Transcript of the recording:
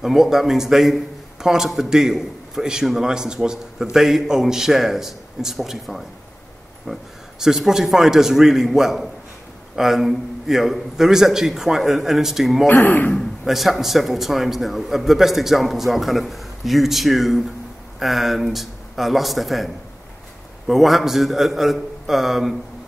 And what that means, part of the deal for issuing the license was that they own shares in Spotify. Right? So Spotify does really well. And you know, there is actually quite an interesting model. It's happened several times now. The best examples are kind of YouTube and Last.fm. But what happens is